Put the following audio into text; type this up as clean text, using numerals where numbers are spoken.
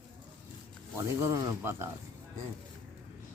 অনেক ধরনের পাতা আছে, হ্যাঁ।